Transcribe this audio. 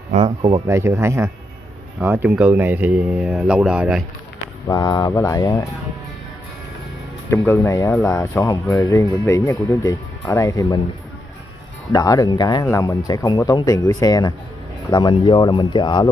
Đó, khu vực đây chưa thấy ha. Đó, chung cư này thì lâu đời rồi. Và với lại á, chung cư này á, là sổ hồng riêng vĩnh viễn nha cô chú anh chị. Ở đây thì mình đỡ đừng cái là mình sẽ không có tốn tiền gửi xe nè, là mình vô là mình chỉ ở luôn.